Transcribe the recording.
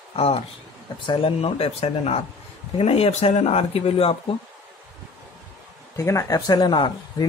R, epsilon naught epsilon R, ठीक है ना। ये एप्सिलॉन आर की वैल्यू आपको, ठीक है ना, एप्सिलॉन आर।